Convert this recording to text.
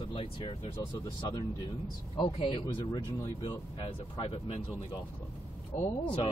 Lights here. There's also the Southern Dunes. Okay. It was originally built as a private men's only golf club. Oh, So